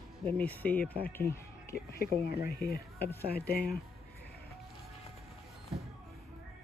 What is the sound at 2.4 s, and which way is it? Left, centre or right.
Speech, left.